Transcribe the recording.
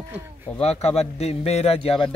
Oba kabadde mbeera gy'abadde.